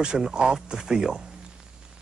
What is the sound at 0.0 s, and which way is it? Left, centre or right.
Speech, centre.